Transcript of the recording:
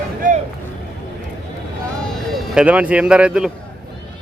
పెద్ద మనిషి, ఏం ధర ఎద్దులు?